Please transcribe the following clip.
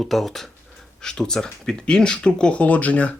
Тут от штуцер під іншу трубку охолодження.